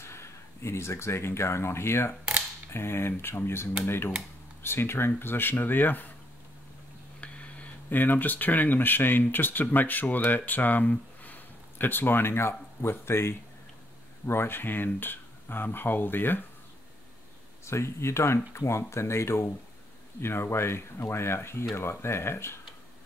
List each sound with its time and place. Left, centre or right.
0.0 s speech: left
7.2 s a sound: left
7.9 s speech: left
17.6 s speech: left